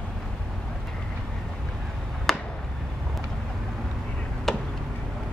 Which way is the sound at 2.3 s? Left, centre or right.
Centre.